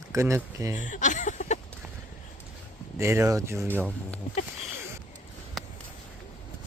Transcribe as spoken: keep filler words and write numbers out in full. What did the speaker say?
끊을게. 내려주 여보.